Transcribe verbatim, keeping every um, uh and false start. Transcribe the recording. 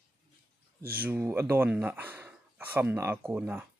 Zu adon na kham na akona.